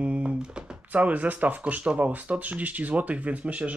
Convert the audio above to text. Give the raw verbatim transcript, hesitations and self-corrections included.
Cały zestaw kosztował sto trzydzieści złotych, więc myślę, że